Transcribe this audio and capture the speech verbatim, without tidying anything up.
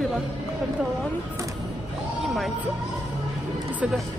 Pantalonicu i majicu. I sada.